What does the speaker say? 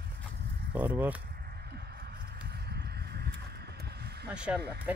Var var. Maşallah.